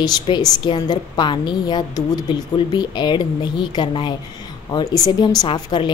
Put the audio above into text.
पे इसके अंदर पानी या दूध बिल्कुल भी ऐड नहीं करना है और इसे भी हम साफ़ कर लें।